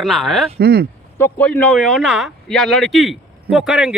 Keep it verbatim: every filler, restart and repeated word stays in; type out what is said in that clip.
करना है तो कोई नौयौना या लड़की को करेंगे।